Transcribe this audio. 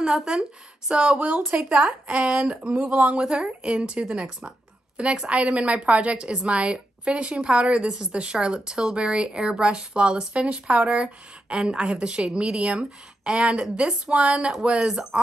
Nothing. So we'll take that and move along with her into the next month. The next item in my project is my finishing powder. This is the Charlotte Tilbury Airbrush Flawless Finish Powder, and I have the shade Medium. And this one was